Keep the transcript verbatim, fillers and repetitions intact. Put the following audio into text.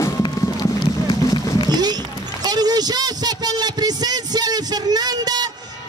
Y orgullosa por la presencia de Fernanda.